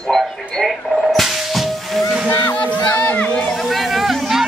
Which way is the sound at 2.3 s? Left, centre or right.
Left.